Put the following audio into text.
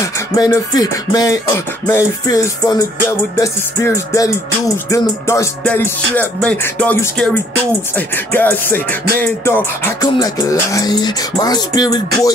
Man, the fear, man, fear is from the devil. That's the spirits that he used. Then them darts that he shoot at, man, dog, you scary dudes. Ay, God say, man, dog, I come like a lion. My spirit boy.